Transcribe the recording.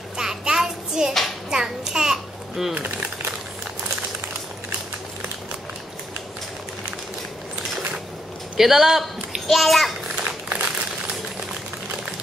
大家是藍車。嗯。幾多粒？一粒。